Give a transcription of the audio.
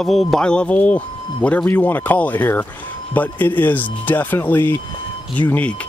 Bi-level, whatever you want to call it here, but it is definitely unique.